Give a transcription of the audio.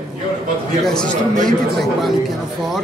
Diversi strumenti, tra i quali pianoforte.